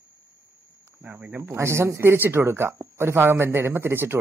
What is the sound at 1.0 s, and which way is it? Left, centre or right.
Speech, right.